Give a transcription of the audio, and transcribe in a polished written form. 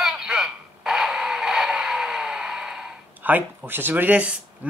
はい、お久しぶりです。